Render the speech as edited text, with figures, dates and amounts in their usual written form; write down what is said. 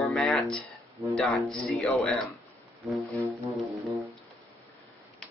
Format.com.